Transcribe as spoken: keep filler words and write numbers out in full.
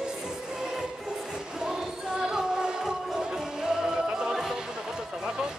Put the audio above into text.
Están tomando todos una foto hasta abajo.